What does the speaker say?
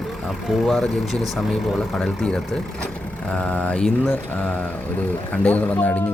Poovar junction സമീപമുള്ള കടൽ തീരത്ത് ഇന്ന് ഒരു കണ്ടെയ്നർ വന്ന് അടിഞ്ഞു.